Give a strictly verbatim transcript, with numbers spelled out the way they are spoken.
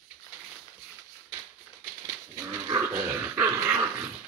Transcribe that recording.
(no speech)